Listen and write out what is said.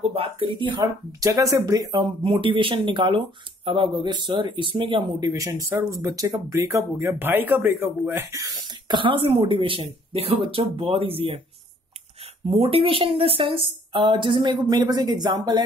आपको बात करी थी, हर जगह से मोटिवेशन निकालो। अब आप कहोगे सर इसमें क्या मोटिवेशन, सर उस बच्चे का ब्रेकअप हो गया, भाई का ब्रेकअप हुआ है, कहां से मोटिवेशन? देखो बच्चों बहुत इजी है motivation in the sense, जैसे मेरे पास एक एग्जांपल है।